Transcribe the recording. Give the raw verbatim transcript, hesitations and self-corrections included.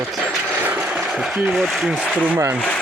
Такий от інструмент.